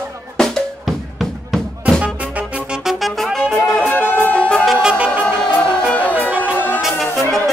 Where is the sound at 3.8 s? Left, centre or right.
Left.